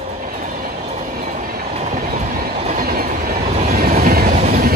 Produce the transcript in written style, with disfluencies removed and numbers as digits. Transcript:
(no speech)